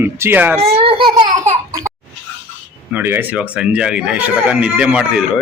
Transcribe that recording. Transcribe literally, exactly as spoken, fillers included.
Cheers. ನೋಡಿ guys, ಇವಾಗ ಸಂಜೆ ಆಗಿದೆ. ಇಷ್ಟೊತ್ತಕ ನಿದ್ದೆ ಮಾಡ್ತಿದ್ರು.